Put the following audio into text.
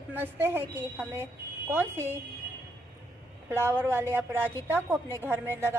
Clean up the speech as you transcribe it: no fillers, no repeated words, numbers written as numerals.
समझते हैं कि हमें कौन सी फ्लावर वाले अपराजिता को अपने घर में लगा।